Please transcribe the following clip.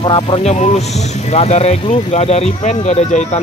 Upper-uppernya mulus, nggak ada reglu, nggak ada repaint, nggak ada jahitan.